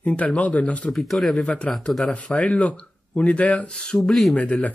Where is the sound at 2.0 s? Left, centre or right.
Left.